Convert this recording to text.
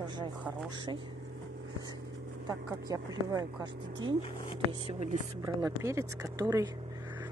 Урожай хороший. Так как я поливаю каждый день, вот я сегодня собрала перец, который